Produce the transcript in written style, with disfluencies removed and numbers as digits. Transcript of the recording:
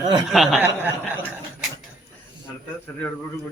അടുത്ത ശ്രദ്ധയോടുകൂടി.